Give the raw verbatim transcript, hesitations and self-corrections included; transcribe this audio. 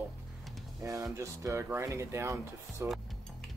And I'm just uh, grinding it down to so.